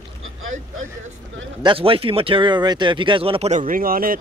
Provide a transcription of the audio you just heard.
I guess. That's wifey material right there. If you guys want to put a ring on it.